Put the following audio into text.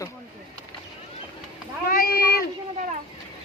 Smile.